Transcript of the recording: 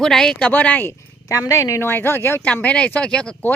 ผู้ใดก็บ่ได้ จำได้หน่อยๆ ซ้อเขียวจำให้ได้ ซ้อเขียวก็กด